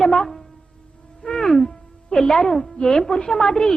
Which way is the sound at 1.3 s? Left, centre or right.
Centre.